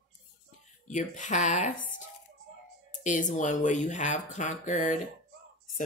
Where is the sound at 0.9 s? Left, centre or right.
Left.